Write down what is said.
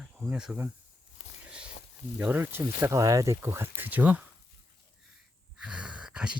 이 녀석은 열흘쯤 있다가 와야 될 것 같으죠? 가시.